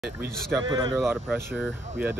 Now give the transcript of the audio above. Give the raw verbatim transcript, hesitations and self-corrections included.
We just got put under a lot of pressure. We had to